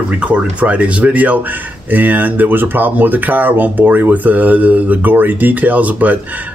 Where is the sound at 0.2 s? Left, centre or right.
Right.